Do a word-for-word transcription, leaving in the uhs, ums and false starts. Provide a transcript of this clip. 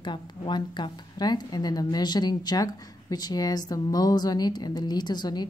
Cup, one cup, right? And then a measuring jug which has the mils on it and the liters on it.